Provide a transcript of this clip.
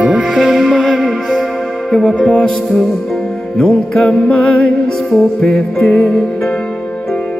Nunca mais, eu aposto, nunca mais vou perder.